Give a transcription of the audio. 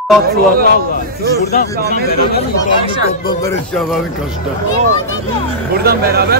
Attılar. Allah Allah. Siz buradan beraber mi? Topladılar eşyalarını kaçtı. Buradan beraber.